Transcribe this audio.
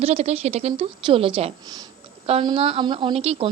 থাকে সেটা কিন্তু চলে যায়। কেননা আমরা অনেকেই।